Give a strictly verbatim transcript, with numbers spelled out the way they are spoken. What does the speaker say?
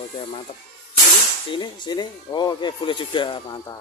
Oke, mantap. Sini, sini, sini. Oke, boleh juga, mantap.